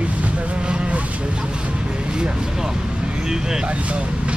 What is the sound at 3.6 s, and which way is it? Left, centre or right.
Speech, right.